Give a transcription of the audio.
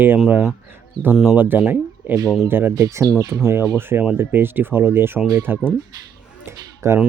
আমরা ধন্যবাদ জানাই এবং যারা দেখছেন নতুন হয়ে অবশ্যই আমাদের পেজটি ফলো দিয়ে সঙ্গেই থাকুন, কারণ।